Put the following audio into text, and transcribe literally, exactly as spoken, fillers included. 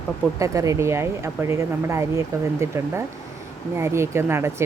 അപ്പോൾ പുട്ടൊക്കെ റെഡിയായി. അപ്പോഴേക്കും നമ്മുടെ അരിയൊക്കെ വെന്തിട്ടുണ്ട്. ഇനി അരിയൊക്കെ ഒന്ന് അടച്ച്.